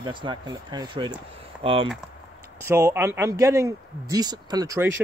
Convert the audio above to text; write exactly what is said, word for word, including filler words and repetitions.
That's not gonna penetrate it. Um, so I'm, I'm getting decent penetration.